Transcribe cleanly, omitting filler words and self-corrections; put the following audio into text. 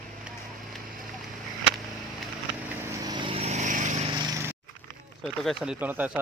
So ito guys, nandito na tayo sa